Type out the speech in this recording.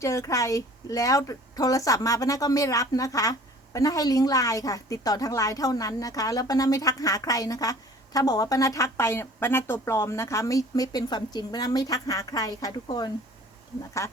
เจอใคร แล้วโทรศัพท์มาป้านาก็ไม่รับนะคะป้านาให้ลิงก์ไลน์ค่ะ ติดต่อทางไลน์เท่านั้นนะคะ แล้วป้านาไม่ทักหาใครนะคะ ถ้าบอกว่าป้านาทักไปป้านาตัวปลอมนะคะ ไม่เป็นความจริงป้านาไม่ทักหาใครค่ะ ทุกคน นะคะ